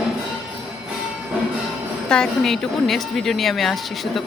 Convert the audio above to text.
তা এখন এইটুকু, নেক্সট ভিডিও নিয়ে আমি আসছি।